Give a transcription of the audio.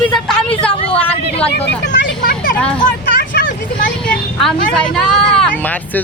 বিচারটা আমি যাবো, আর কিছু লাগতো না। আমি চাই না। মারছে।